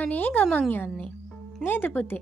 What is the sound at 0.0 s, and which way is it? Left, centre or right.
Speech, left.